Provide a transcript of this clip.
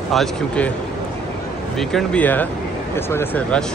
आज क्योंकि वीकेंड भी है, इस वजह से रश।